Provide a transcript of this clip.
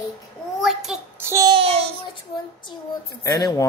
What the cake? Which one do you want to take? Anyone.